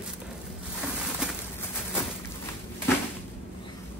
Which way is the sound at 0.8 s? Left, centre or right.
Centre.